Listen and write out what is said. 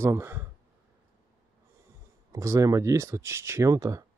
Взаимодействовать с чем-то.